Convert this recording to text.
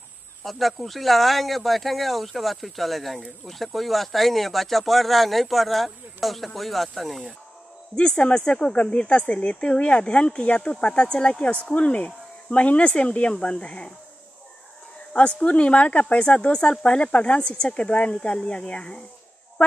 अपना कुर्सी लगाएंगे, बैठेंगे और उसके बाद फिर चले जाएंगे। उससे कोई वास्ता ही नहीं है, बच्चा पढ़ रहा है नहीं पढ़ रहा है उससे कोई वास्ता नहीं है। जिस समस्या को गंभीरता से लेते हुए अध्ययन किया तो पता चला कि स्कूल में महीने से MDM बंद है और स्कूल निर्माण का पैसा 2 साल पहले प्रधान शिक्षक के द्वारा निकाल लिया गया है।